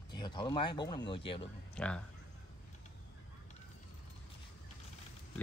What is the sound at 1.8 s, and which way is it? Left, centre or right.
Speech, centre.